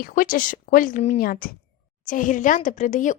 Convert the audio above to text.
І хочеш колір міняти. Ця гірлянда придає.